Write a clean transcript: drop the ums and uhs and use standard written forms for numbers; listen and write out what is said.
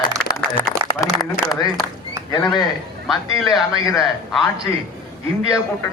அந்த பணி இருக்கிறது. எனவே மத்தியிலே அமைகிற ஆட்சி இந்தியா கூட்டணி.